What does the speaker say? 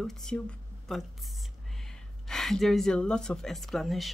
YouTube, but there is a lot of explanation.